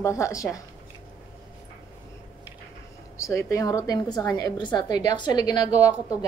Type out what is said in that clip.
Basa siya. So, ito yung routine ko sa kanya every Saturday. Actually, ginagawa ko to,